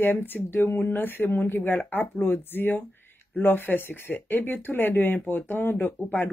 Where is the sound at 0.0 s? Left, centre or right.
Left.